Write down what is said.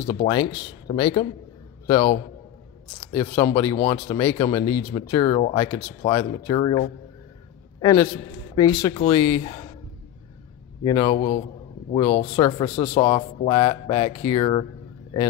The blanks to make them. So if somebody wants to make them and needs material, I could supply the material. And it's basically, you know, we'll surface this off flat back here, and